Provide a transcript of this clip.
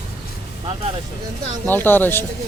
মালটা 250।